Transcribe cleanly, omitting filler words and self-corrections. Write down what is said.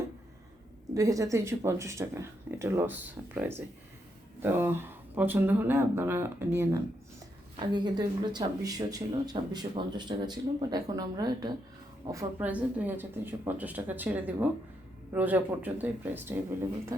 2350 টাকা, এটা লস প্রাইসে। তো পছন্দ হলে আপনারা নিয়ে নেন। আগে কিন্তু এগুলো 2600 ছিল, 2650 টাকা ছিল, বাট এখন আমরা এটা অফার প্রাইসে 2350 টাকা ছেড়ে দিব। রোজা পর্যন্ত এই প্রাইসটা অ্যাভেলেবল থাকবে।